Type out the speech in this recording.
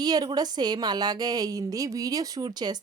ఈ ఇయర్ కూడా సేమ్ అలాగే అయ్యింది. వీడియో షూట్ చేస్తా.